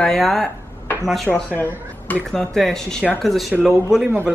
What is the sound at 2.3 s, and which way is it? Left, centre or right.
Speech, centre.